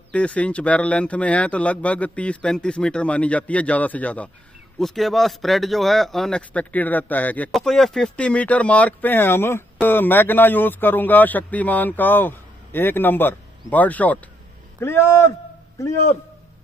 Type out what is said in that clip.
30 inch barrel length में है तो लगभग 30-35 मीटर मानी जाती है ज़्यादा से ज़्यादा। उसके बाद स्प्रेड जो है अनएक्सपेक्टेड रहता है। कि दोस्तों ये 50 मीटर मार्क पे हैं हम। मैगना यूज करूंगा शक्तिमान का एक number bird shot. Clear clear.